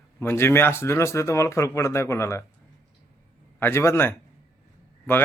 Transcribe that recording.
म्हणजे मी असलो नसलो तुम्हाला फरक पडत नाही कोणाला, अजिबात नाही. बघा.